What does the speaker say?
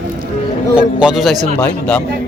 কত চাইছেন ভাই দাম?